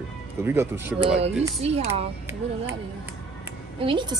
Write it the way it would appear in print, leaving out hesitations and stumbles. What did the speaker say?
Because we go through sugar like this. You see how little that is. And we need to.